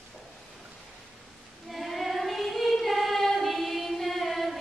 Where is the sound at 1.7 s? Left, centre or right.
Centre.